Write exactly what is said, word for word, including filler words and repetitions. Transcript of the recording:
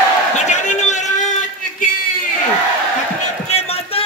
गजानन महाराज की, अपने अपने माता।